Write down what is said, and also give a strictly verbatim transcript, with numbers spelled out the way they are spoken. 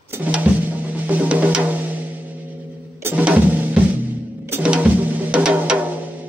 (no speech)